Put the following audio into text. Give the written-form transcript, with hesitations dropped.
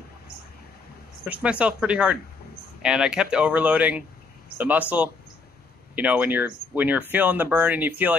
Pushed myself pretty hard, and I kept overloading the muscle. You know, when you're feeling the burn and you feel like